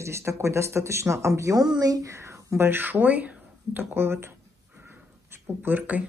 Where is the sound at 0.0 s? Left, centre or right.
Right.